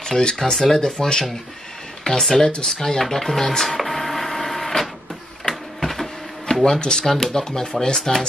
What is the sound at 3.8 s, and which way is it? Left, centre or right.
Printer, centre.